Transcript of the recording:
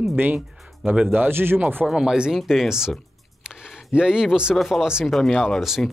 Também, na verdade, de uma forma mais intensa. E aí você vai falar assim para mim, ah, Larson,